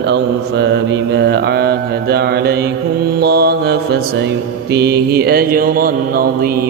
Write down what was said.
أوفى بما عاهد عليه الله فسيؤتيه أجرا عظيما.